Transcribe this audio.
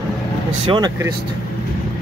Funciona, Cristo.